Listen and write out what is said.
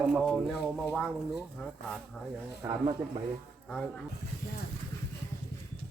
เอาแนวมาวางมึงดูหาถาดหาอย่าง ขาดมาจักใบ หา